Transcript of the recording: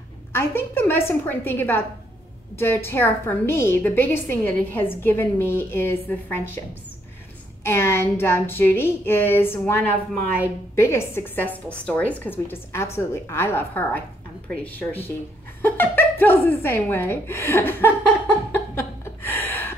I think the most important thing about doTERRA for me, the biggest thing that it has given me is the friendships. And Judy is one of my biggest successful stories because we just absolutely, I love her. I'm pretty sure she feels the same way.